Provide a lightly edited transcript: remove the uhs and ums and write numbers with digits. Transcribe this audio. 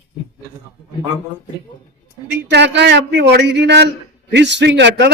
20 টাকায় আপনি original fish finger. দাদা।